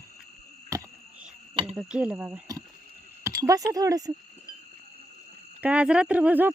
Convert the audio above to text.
एवढं केलं बघा. बसा थोडंसं. काय आज रात्रभर झोप.